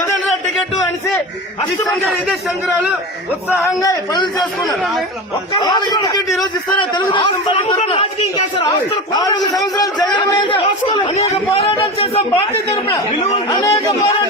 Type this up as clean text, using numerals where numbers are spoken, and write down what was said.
Ticket అనేసి ఇదే శంకరాలు ఉత్సాహంగా పనులు చేసుకున్నారు. వాళ్ళకి టికెట్ ఈ రోజు ఇస్తారా తెలుగుదేశం పార్టీ తరఫున? 4 సంవత్సరాలు జగన్ మీద అనేక పోరాటాలు చేసాం. పార్టీ తరఫున అనేక పోరాటాలు.